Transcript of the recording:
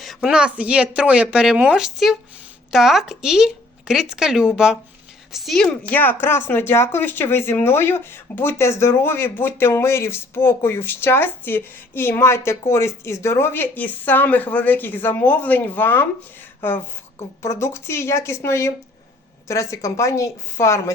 У нас є троє переможців, так, і Крицька Люба. Всім я красно дякую, що ви зі мною. Будьте здорові, будьте в мирі, в спокою, в щасті і майте користь і здоров'я, і самих великих замовлень вам в продукції якісної турецької компанії «Фарма».